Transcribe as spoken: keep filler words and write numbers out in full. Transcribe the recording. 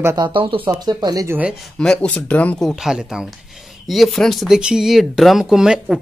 बताता हूँ। तो सबसे पहले जो है मैं उस ड्रम को उठा लेता हूँ। ये फ्रेंड्स देखिए, ये ड्रम को मैं।